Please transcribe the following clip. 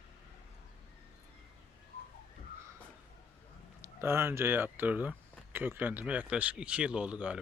Daha önce yaptırdım. Köklendirme yaklaşık 2 yıl oldu galiba.